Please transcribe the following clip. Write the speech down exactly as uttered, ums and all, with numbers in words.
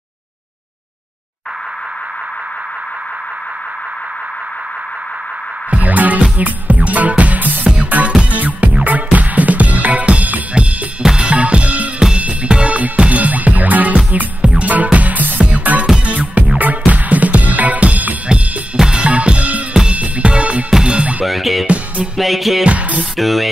Work it, make it, do it.